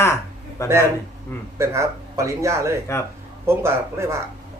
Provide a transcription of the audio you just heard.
ปัญหา แม่น นี่ เป็นหาปริญญาเลย ครับ ผมก็เลยว่า